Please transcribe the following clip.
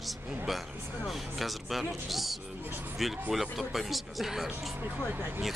Ну, бәрі қазір, бәрібір біз велик ойлап таппаймыз қазір бәрібір. Нет.